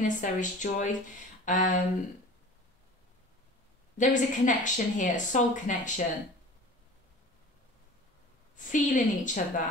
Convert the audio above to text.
There is joy. There is a connection here, a soul connection. Feeling each other.